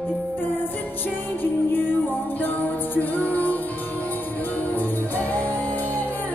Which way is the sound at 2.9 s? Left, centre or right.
Left.